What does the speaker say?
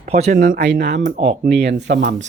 เพราะฉะนั้นไอ้น้ำมันออกเนียนสม่ำ